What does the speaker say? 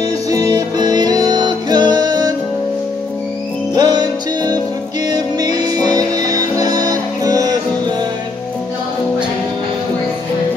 If you could learn to forgive me, then I could learn to.